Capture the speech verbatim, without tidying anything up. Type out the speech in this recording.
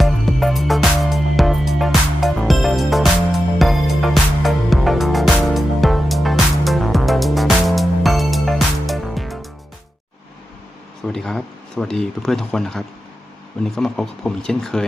สวัสดีครับ สวัสดีเพื่อนๆทุกคนนะครับ วันนี้ก็มาพบกับผมอีกเช่นเคย